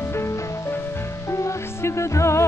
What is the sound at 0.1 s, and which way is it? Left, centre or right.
Music, left.